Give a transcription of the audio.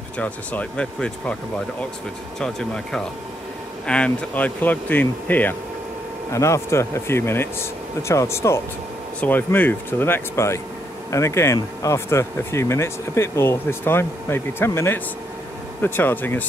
Supercharger site, Redbridge Park and Ride at Oxford, charging my car. And I plugged in here, and after a few minutes, the charge stopped. So I've moved to the next bay. And again, after a few minutes, a bit more this time, maybe 10 minutes, the charging has